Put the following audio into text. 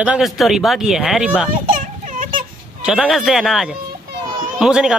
14 अगस्त तो रिबा की है रिबा 14 अगस्त है ना आज। मुंह से निकालो।